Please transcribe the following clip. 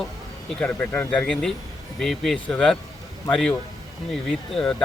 ఇక్కడ పెట్టడం జరిగింది. బీపీ, షుగర్ మరియు విత్.